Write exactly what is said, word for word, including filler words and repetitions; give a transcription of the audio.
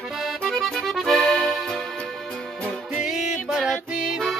Por ti, para ti.